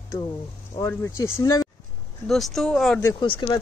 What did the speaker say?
तो और मिर्ची शिमला दोस्तों। और देखो उसके बाद।